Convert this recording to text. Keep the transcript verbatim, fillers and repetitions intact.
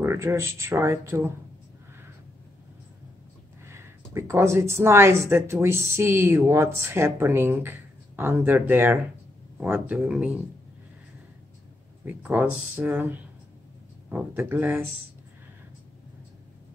We'll just try to, because it's nice that we see what's happening under there. What do you mean? Because uh, of the glass.